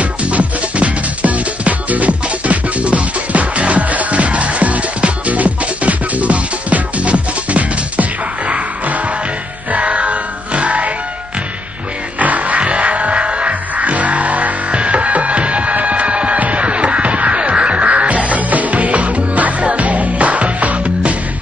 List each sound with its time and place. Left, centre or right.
0.0 s music: right
12.2 s music: right